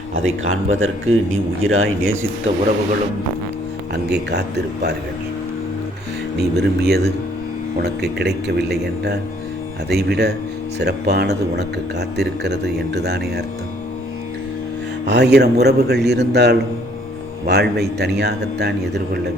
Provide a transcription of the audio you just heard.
அதை காண்பதற்கு நீ உயிராய் நேசித்த உறவுகளும் அங்கே காத்திருப்பார்கள். நீ விரும்பியது உனக்கு கிடைக்கவில்லை என்றால் அதைவிட சிறப்பானது உனக்கு காத்திருக்கிறது என்றுதானே அர்த்தம். 1000 உறவுகள் இருந்தாலும் வாழ்வை தனியாகத்தான் எதிர்கொள்ள.